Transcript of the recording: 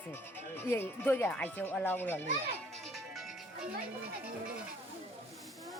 এই দইয়া আইছে OLA OLA লইয়া।